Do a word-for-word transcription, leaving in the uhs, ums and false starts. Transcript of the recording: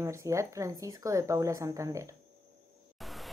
Universidad Francisco de Paula Santander.